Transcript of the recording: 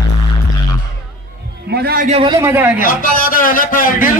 मजा आ गया, बोले मजा आ गया। आपका ज्यादा।